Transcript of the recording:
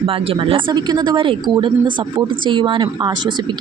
ഭാഗ്യമല്ല. പ്രസവിക്കുന്നതുവരെ കൂടെ നിന്ന് സപ്പോർട്ട് ചെയ്യുവാനും ആശ്വസിപ്പിക്കാനും.